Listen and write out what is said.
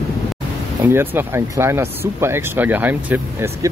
Und jetzt noch ein kleiner super extra Geheimtipp. Es gibt